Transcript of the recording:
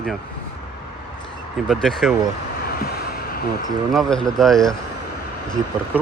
Ніби ДХО. От, і вона виглядає гіперкруто.